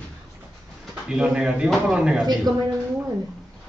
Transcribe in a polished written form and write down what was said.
Y los negativos con los negativos. 5 menos 9.